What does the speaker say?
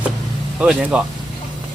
เขาเอิ้นหยังเกาะ